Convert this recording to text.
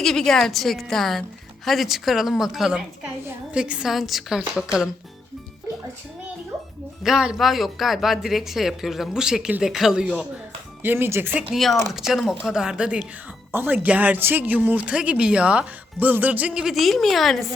Gibi gerçekten. Hadi çıkaralım bakalım. Ben çıkaracağım. Peki sen çıkart bakalım. Bir açılma yeri yok mu? Galiba yok. Galiba direkt şey yapıyoruz. Yani bu şekilde kalıyor. Yemeyeceksek niye aldık canım, o kadar da değil. Ama gerçek yumurta gibi ya. Bıldırcın gibi değil mi yani?